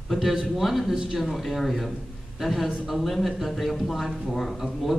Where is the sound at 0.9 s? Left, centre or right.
Centre.